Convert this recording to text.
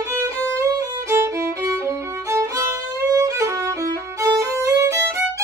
(no speech)